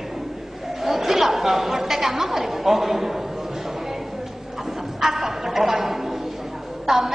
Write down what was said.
ବୁଝିଲ? ଗୋଟେ କାମ କରିବ। କଣ କରିବି? ଆସ ଆସ, ଗୋଟେ କହିବି ତମେ।